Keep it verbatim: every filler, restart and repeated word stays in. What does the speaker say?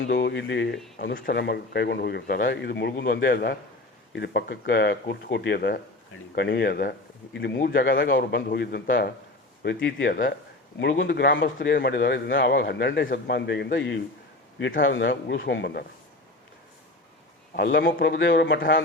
ಒಂದು ಇಲ್ಲಿ ಅನುಷ್ಠಾನ ಮಾಡಿ ಕೈಗೊಂಡು ಹೋಗಿರ್ತಾರೆ. ಇದು ಮುಳುಗುಂದು ಒಂದೇ ಅಲ್ಲ, ಇಲ್ಲಿ ಪಕ್ಕಕ್ಕೆ ಕುರ್ತಕೋಟಿ ಅದ, ಕಣಿವೆ ಅದ. ಇಲ್ಲಿ ಮೂರು ಜಾಗದಾಗ ಅವ್ರು ಬಂದು ಹೋಗಿದ್ದಂಥ ಪ್ರತೀತಿ ಅದ. ಮುಳುಗುಂದು ಗ್ರಾಮಸ್ಥರು ಏನು ಮಾಡಿದ್ದಾರೆ, ಇದನ್ನು ಅವಾಗ ಹನ್ನೆರಡನೇ ಶತಮಾನದಾಗಿಂದ ಈ ಪೀಠವನ್ನು ಉಳಿಸ್ಕೊಂಡ್ಬಂದಾರೆ. ಅಲ್ಲಮ ಪ್ರಭುದೇವರ ಮಠ.